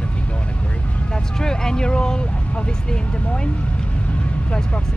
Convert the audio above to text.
If you go in a group. That's true. And you're all obviously in Des Moines, close proximity.